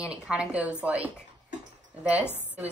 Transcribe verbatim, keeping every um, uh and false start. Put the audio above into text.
And it kind of goes like this. It was